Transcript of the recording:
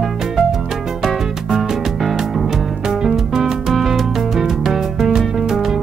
(no speech)